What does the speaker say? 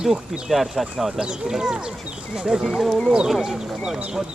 Дух піддержать треба скрізь. Це ж ідеологія.